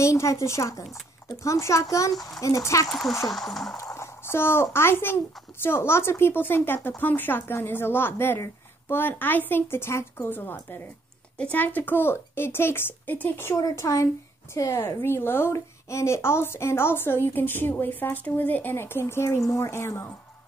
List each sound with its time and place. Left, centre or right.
0.0 s a woman's voice: left
0.8 s speech: centre
1.4 s a woman's voice: left
2.1 s speech: centre
2.4 s a woman's voice: left
2.9 s speech: centre
3.7 s a woman's voice: left